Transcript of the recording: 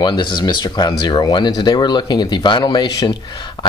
This is Mr. Clown 01, and today we're looking at the Vinylmation